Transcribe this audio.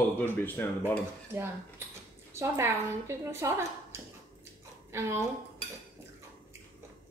All the good bits down the bottom. Yeah. Sốt đào, cái nó sốt á. Ăn ngon.